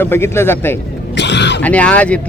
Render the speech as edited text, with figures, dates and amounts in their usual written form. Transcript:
बघितलं जात आहे आणि आज इथलं.